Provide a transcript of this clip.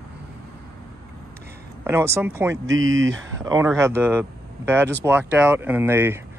I know at some point the owner had the badges blocked out and then they